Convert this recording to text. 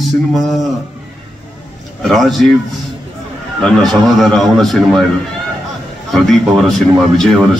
Cinema Rajiv ನನ್ನ ಸಹೋದರ, ಅವನ ಸಿನಿಮಾ ಇದು. ಪ್ರದೀಪ್ ಅವರ ಸಿನಿಮಾ, ವಿಜಯ್ ಅವರ.